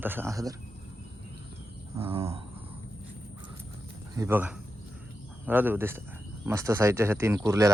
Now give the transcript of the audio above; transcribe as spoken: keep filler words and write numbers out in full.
तसं असं तर हां. हे बघा, राहू दे, दिसतं मस्त साईजच्या अशा तीन कुर्ल्या.